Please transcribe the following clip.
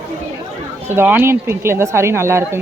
So இது onion பிங்க்கில் இந்த சாரி நல்லா இருக்குங்க.